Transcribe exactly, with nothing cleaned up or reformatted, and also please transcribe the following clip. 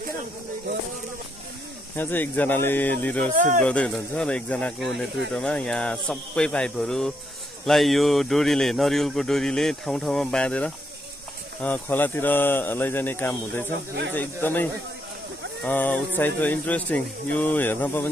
यहाँ चाहिँ एकजनाले लिडरसिप गर्दै हुनुहुन्छ र एकजनाको नेतृत्वमा यहाँ सबै पाइपहरूलाई यो डोरीले, नरिवलको डोरीले ठाउँ ठाउँमा बाँधेर खोलातिर लैजाने काम हुँदैछ। यो चाहिँ एकदमै उत्साहित र इन्ट्रेस्टिङ, यो हेर्न पनि।